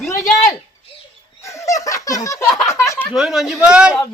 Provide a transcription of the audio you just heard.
બીવાઈ જાય. જોયું નંજીભાઈ?